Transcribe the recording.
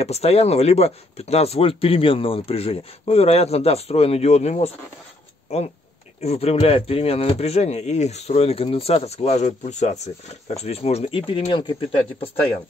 Постоянного, либо 15 вольт переменного напряжения. Ну, вероятно, да, встроенный диодный мост, он выпрямляет переменное напряжение, и встроенный конденсатор сглаживает пульсации. Так что здесь можно и переменкой питать, и постоянкой.